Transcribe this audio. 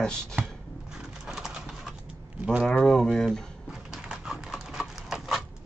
But I don't know, man.